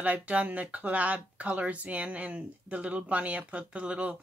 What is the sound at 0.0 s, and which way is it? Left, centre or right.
Speech, right.